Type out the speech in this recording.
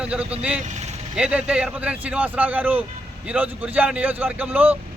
జరుగుతుంది. ఏదైతే యరపతినేని శ్రీనివాసరావు గారు ఈరోజు గురజాల నియోజకవర్గంలో